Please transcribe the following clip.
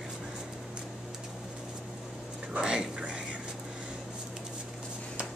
Dragon, dragon.